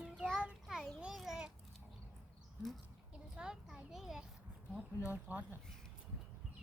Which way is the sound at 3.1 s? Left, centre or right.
Centre.